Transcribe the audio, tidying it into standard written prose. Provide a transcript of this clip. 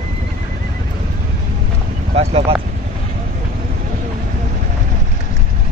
पाच लाव पाच.